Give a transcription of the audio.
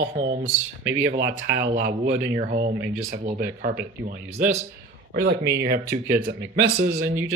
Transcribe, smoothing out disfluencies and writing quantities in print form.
Homes, maybe you have a lot of tile, a lot of wood in your home, and you just have a little bit of carpet, you want to use this. Or you're like me, you have two kids that make messes and you